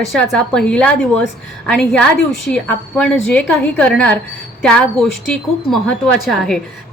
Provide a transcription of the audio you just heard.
वर्षाचा पहिला दिवस आणि ह्या दिवशी आपण जे काही करणार त्या गोष्टी खूप महत्त्वाच्या आहे.